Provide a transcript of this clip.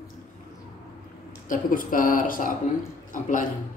Tapi aku suka rasa apa namanya? Ampelanya.